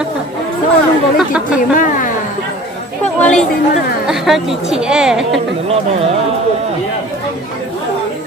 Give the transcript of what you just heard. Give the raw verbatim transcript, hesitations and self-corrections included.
Sao không có lấy chị chị mà. Không có lấy chị chị ê. Lo đâu.